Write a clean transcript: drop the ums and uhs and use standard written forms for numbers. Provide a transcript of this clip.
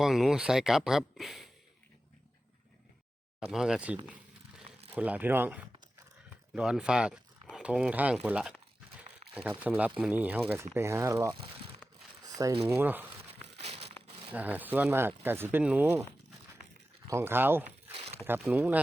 ว่างหนูใส่กลับครับ ครับเฮาก็สิ พุ่นละพี่น้อง ดอนฟากทงทางพุ่นละ นะครับสำหรับมื้อนี้เฮาก็สิไปหาเลาะ ใส่หนูเนาะ ส่วนมากก็สิเป็นหนู ทองขาว นะครับหนูนา